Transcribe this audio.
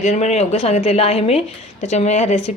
Measurement योग्य सांगितलेलं आहे मी, त्याच्यामुळे ह्या रेसिपी.